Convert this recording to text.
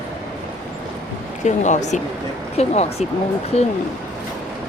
เครื่องออก 10โมงครึ่ง